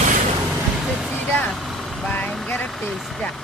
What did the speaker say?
പച്ചച്ചീര ഭയങ്കര ടേസ്റ്റാ.